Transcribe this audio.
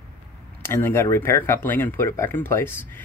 And then got a repair coupling and put it back in place.